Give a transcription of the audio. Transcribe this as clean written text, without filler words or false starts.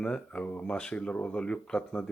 Maşynlar ozal ýük gatnadýar.